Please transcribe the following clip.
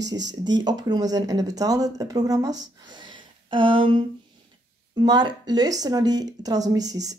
Die opgenomen zijn in de betaalde programma's. Maar luister naar die transmissies.